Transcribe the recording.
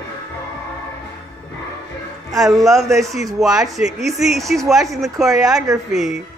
I love that she's watching. You see, she's watching the choreography.